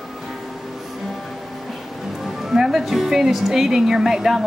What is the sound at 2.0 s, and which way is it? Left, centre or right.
Speech, centre.